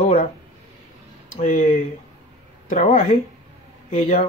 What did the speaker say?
Trabaje, ella